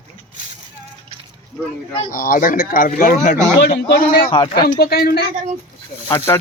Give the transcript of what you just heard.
ఆడకంటే కరెక్ట్గా ఉన్నాడు. ఇంకోటి ఉండే, ఇంకొక ఆయన ఉండే. అట్ట.